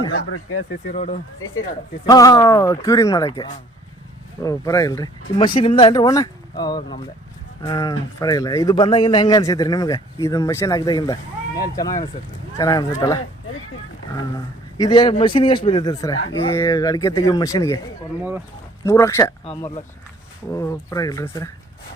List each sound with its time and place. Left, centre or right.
0.1 s speech: left
0.9 s speech: left
2.0 s speech: centre
14.3 s speech: centre
18.9 s speech: centre
19.5 s speech: left
20.5 s speech: centre